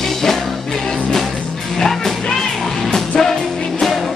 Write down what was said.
Care of business every day. Taking care of.